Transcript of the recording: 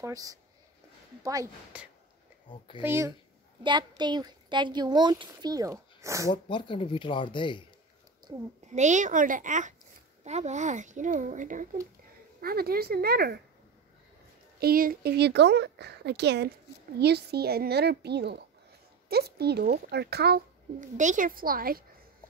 Horse bite. Okay. For you that you won't feel. What kind of beetle are they? They are the Baba, you know, I'm not gonna, Baba, there's another. If you go again, you see another beetle. This beetle are called, they can fly.